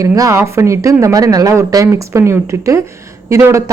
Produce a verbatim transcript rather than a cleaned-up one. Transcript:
Of பண்ணிவிட்டு இந்த மாதிரி நல்லா ஒரு டைம் மிக்ஸ் பண்ணி விட்டுட்டு இதோட.